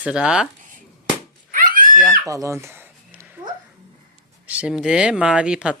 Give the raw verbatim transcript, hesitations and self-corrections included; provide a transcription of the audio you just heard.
Sıra siyah balon. Şimdi mavi pat.